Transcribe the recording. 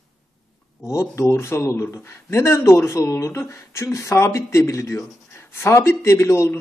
Hop, doğrusal olurdu. Neden doğrusal olurdu? Çünkü sabit debili diyor. Sabit debili olduğunda